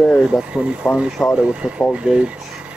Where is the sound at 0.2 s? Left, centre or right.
Right.